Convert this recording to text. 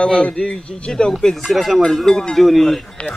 Chiita kupedzisira shamwari, ndoda kuti ndione.